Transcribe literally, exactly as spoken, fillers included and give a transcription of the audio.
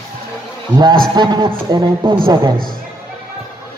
Last two minutes and nineteen seconds.